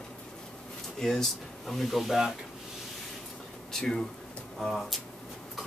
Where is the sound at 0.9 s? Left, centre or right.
Centre.